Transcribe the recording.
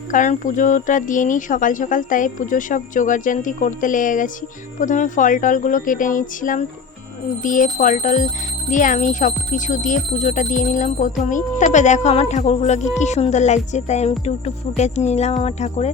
কারণ পুজোটা দিয়ে নিই সকাল সকাল, তাই পুজোর সব জোগাড়জান্তি করতে লেগে গেছি। প্রথমে ফল টলগুলো কেটে নিচ্ছিলাম, দিয়ে ফল টল দিয়ে আমি সব কিছু দিয়ে পুজোটা দিয়ে নিলাম প্রথমেই। তারপর দেখো আমার ঠাকুরগুলোকে কি সুন্দর লাগছে, তাই আমি একটু একটু ফুটেজ নিলাম আমার ঠাকুরের।